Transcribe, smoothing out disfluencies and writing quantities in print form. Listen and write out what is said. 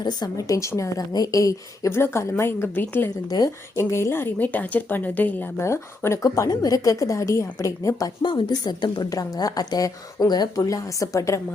செம்ம டென்ஷன் ஆகுறாங்க. ஏய், இவ்வளோ காலமாக எங்கள் வீட்டில் இருந்து எங்கள் எல்லாரையுமே டார்ச்சர் பண்ணது இல்லாமல் உனக்கு பணம் வேற கேட்குதாடி அப்படின்னு பத்மா வந்து சத்தம் போடுறாங்க. அத்தை, உங்கள் புள்ள ஆசைப்படுற